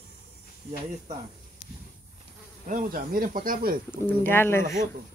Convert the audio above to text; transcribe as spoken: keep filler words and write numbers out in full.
Y ahí está. Bueno, muchachos, miren para acá pues. Ya les.